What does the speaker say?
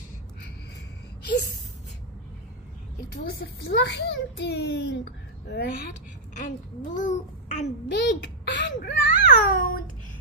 Hiss! It was a flying thing, red and blue and big and round.